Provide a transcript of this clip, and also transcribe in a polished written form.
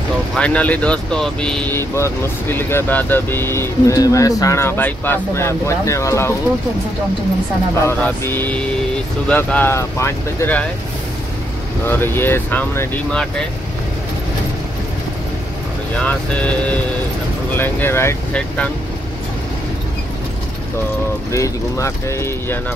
तो फाइनली दोस्तों अभी बहुत मुश्किल के बाद अभी मैं मेहसाणा बाईपास में पहुंचने वाला हूँ। और अभी सुबह का 5 बज रहा है और ये सामने डी मार्ट है और यहाँ से अपन लेंगे right side turn, तो ब्रिज घुमा के ही जाना।